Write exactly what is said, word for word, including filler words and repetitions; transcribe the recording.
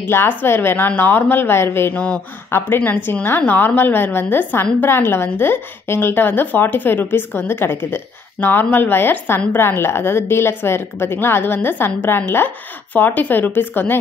Class wire வேணாம், normal wire வேணும் அப்படின்னு நினச்சிங்கன்னா நார்மல் ஒயர் வந்து சன் பிராண்டில் வந்து எங்கள்கிட்ட வந்து ஃபார்ட்டி ஃபைவ் ருபீஸ்க்கு வந்து கிடைக்குது. நார்மல் ஒயர் சன் பிராண்டில், அதாவது டீலக்ஸ் ஒயர் இருக்குது பார்த்தீங்களா, அது வந்து சன் பிராண்டில் ஃபார்ட்டி ஃபைவ் ருபீஸ்க்கு வந்து.